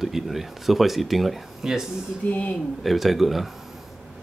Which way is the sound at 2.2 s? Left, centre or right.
Left.